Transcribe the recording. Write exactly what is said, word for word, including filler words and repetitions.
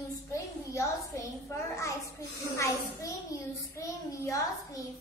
You scream, we all scream for ice cream. Ice cream, you scream, we all scream.